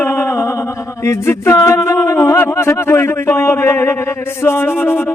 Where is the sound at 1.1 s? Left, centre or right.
Left.